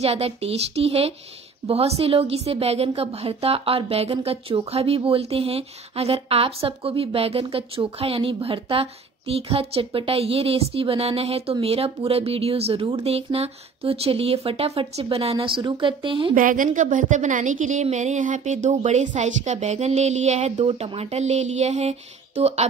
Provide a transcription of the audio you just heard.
ज़्यादा टेस्टी है। बहुत से लोग इसे बैगन का भरता और बैगन का चोखा भी बोलते हैं। अगर आप सबको भी बैगन का चोखा यानी भरता तीखा चटपटा ये रेसिपी बनाना है तो मेरा पूरा वीडियो ज़रूर देखना। तो चलिए फटाफट से बनाना शुरू करते हैं। बैगन का भरता बनाने के लिए मैंने यहाँ पे दो बड़े साइज का बैगन ले लिया है, दो टमाटर ले लिया है। तो अब